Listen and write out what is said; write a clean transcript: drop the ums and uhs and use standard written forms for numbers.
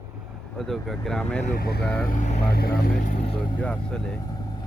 ওদকা গ্রামের উপকার বা গ্রামের সৌন্দর্য আসলে।